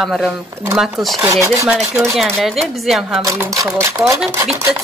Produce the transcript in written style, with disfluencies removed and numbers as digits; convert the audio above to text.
Xamirim nima qilish kerak deb mana ko'rganlardek, bizni ham xamir yumshoq bo'lib qoldi. Bitta.